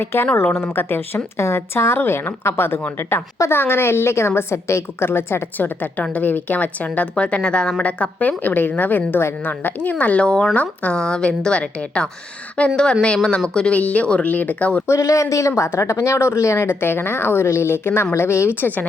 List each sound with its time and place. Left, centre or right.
0.0 s a woman's voice: left
2.0 s a woman's voice: left
3.5 s a woman's voice: left
5.0 s a woman's voice: left
14.8 s speech: left
16.6 s a woman's voice: left